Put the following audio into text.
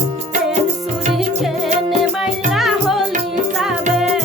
কেন চুরি কেনে মাইলা হলি যাবে।